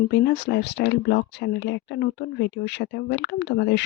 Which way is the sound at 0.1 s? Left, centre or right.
Left.